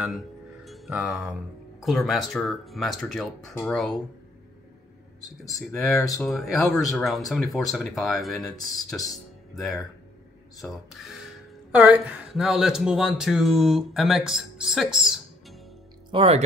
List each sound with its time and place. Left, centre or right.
0.7 s music: centre
1.8 s speech: centre
5.4 s speech: centre
5.9 s speech: centre
6.2 s speech: centre
16.1 s speech: right